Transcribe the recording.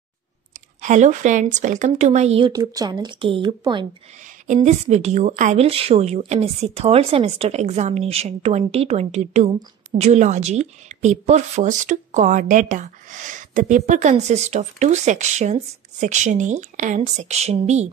Hello friends, welcome to my YouTube channel KU Point. In this video, I will show you MSc 3rd Semester Examination 2022 Zoology Paper 1st Chordata. The paper consists of two sections, Section A and Section B.